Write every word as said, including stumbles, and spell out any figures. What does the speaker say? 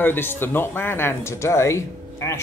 This is the Knotman, and today Ash.